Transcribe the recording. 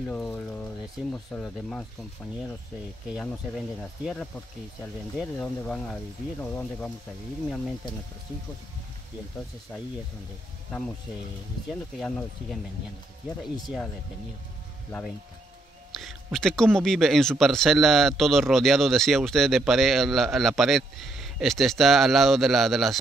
Lo decimos a los demás compañeros que ya no se venden las tierras, porque si al vender, ¿de dónde van a vivir o dónde vamos a vivir realmente nuestros hijos? Y entonces ahí es donde estamos diciendo que ya no siguen vendiendo su tierra y se ha detenido la venta. ¿Usted cómo vive en su parcela, todo rodeado, decía usted, de pared, la pared está al lado de las